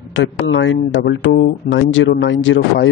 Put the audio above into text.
9992290 905।